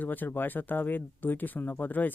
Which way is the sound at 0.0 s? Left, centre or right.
Left.